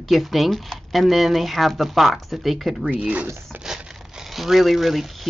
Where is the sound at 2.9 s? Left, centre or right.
Right.